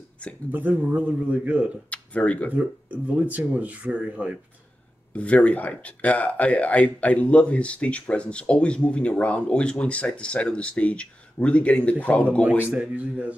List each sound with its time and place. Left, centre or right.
0.5 s a man's voice: right
1.9 s speech: left
2.5 s speech: right
5.1 s speech: left
12.6 s speech: right